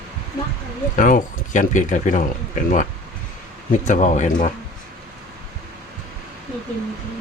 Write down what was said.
เอาเขียนผิดกันพี่น้องเห็นบ่ มิตรเบาเห็นบ่ ไม่เป็น